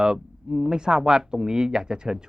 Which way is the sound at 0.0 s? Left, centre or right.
Right.